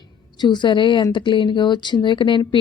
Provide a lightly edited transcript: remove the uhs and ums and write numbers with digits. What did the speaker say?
చూసారే ఎంత క్లీన్గా వచ్చిందో. ఇక నేను.